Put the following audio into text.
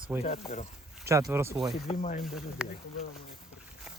Своїх. Четверо. Четверо своїх. Ще дві маємо до людей.